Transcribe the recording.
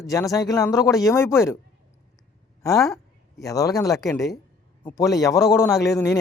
జన సైనికులు అందరూ కూడా ఏమైపోయారు? ఎదవల కింద లెక్కండి. పోలే ఎవరో కూడా నాకు లేదు, నేను.